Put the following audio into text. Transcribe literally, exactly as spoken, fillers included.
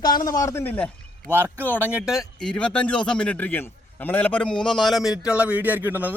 കാണുന്ന പാടത്തിന്റെ ഇല്ലേ, വർക്ക് തുടങ്ങിയിട്ട് ഇരുപത്തഞ്ച് ദിവസം പിന്നിട്ടിരിക്കുകയാണ്. നമ്മൾ ചിലപ്പോൾ ഒരു മൂന്നോ നാലോ മിനിറ്റുള്ള വീഡിയോ ആയിരിക്കും കിട്ടുന്നത്.